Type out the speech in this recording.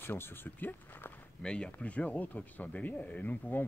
Sur ce pied, mais il y a plusieurs autres qui sont derrière et nous pouvons.